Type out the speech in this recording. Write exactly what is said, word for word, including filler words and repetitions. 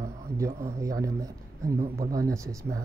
يعني والله ناس اسمها.